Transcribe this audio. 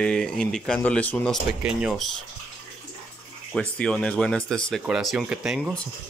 Indicándoles unos pequeños cuestiones. Bueno, esta es decoración que tengo.